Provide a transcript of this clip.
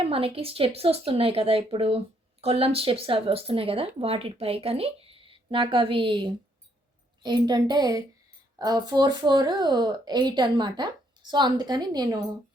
మనకి స్టెప్స్ వస్తున్నాయి కదా ఇప్పుడు, కొల్లం స్టెప్స్ అవి వస్తున్నాయి కదా, వాటిపై కానీ నాకు అవి ఏంటంటే 4 4 8 అనమాట. సో అందుకని నేను.